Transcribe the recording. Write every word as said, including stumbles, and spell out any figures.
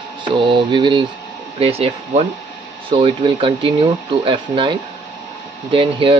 So we will press F one, so it will continue to F nine. Then here.